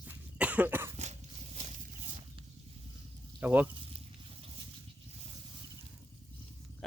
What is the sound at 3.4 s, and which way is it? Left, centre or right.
Speech, centre.